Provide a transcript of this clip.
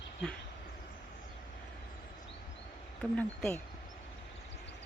นะ กำลังแตก